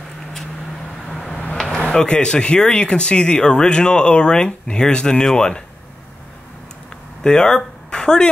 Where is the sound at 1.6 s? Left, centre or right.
Centre.